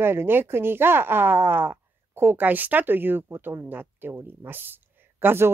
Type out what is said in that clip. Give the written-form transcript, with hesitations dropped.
わゆるね、国が公開したということになっております。画像。